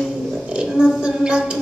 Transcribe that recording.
Ain't nothing I can.